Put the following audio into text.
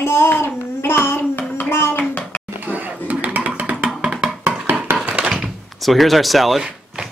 So here's our salad.